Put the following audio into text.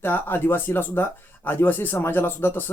त्या आदिवासीला सुद्धा, आदिवासी समाजाला सुद्धा तसं.